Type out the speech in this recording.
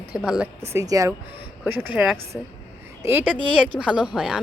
ভালো লাগতেছে যে আর খোসা টোসা রাখছে, তো এইটা দিয়েই আর কি ভালো হয়।